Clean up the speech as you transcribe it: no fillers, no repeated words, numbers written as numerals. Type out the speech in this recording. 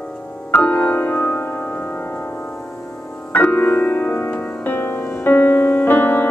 (no speech)